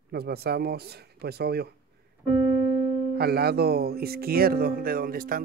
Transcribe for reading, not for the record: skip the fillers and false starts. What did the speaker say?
Nos basamos, pues obvio, al lado izquierdo de donde están.